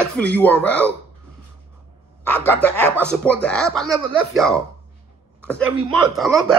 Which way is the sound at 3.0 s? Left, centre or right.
Centre.